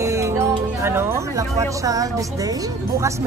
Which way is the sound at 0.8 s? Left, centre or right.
Centre.